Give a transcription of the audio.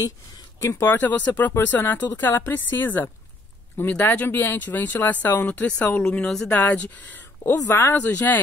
O que importa é você proporcionar tudo que ela precisa. Umidade ambiente, ventilação, nutrição, luminosidade. O vaso, gente.